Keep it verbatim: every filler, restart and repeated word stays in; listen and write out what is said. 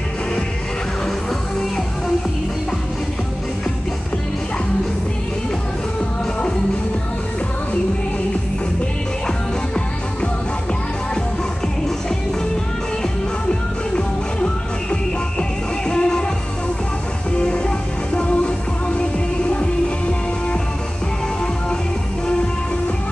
Sorry if I'm teasing, I can't help it, you get played. I'm just thinking about tomorrow and the numbers I'll be raised. Baby, I'm an animal, I got out of my cage. And tonight me and my girls, we going hard like we got paid. So turn it up, don't stop, speed it up, blow the sound, we bring it singing. Oh, it's the last.